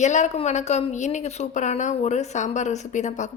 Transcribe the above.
எல்லாருக்கும் வணக்கம். இன்றைக்கி சூப்பரான ஒரு சாம்பார் ரெசிபி தான் பார்க்க.